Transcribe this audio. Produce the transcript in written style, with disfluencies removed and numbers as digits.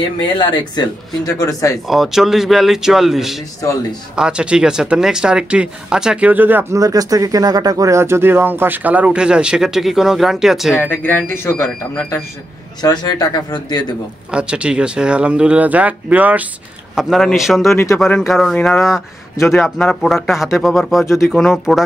M, L আর XL তিনটা করে size. ও, 40, 42, 44। 44। আচ্ছা ঠিক আছে। তো নেক্সট আরেকটি। আচ্ছা, কেউ যদি আপনাদের কাছ থেকে কেনাকাটা করে আর যদি রং কস কালার উঠে যায়, সেক্ষেত্রে কি কোনো গ্যারান্টি আছে? হ্যাঁ, এটা গ্যারান্টি শো করে, আমরা সরাসরি টাকা ফেরত দিয়ে দেবো। আচ্ছা ঠিক আছে, আলহামদুলিল্লাহ। যাক ভিউয়ার্স, আপনারা নিঃসন্দেহে নিতে পারেন, কারণ এনারা যদি আপনারা প্রোডাক্টটা হাতে পাওয়ার পর যদি কোনো প্রোডাক্ট